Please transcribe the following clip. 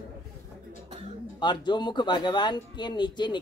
और जो मुख भगवान के नीचे।